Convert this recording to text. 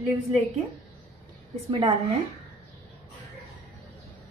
Leaves लेके इसमें डालना है।